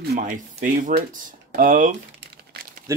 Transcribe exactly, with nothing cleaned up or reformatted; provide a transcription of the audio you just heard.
My favorite of the